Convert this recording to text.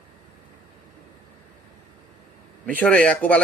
মিশরে ইয়াকুব।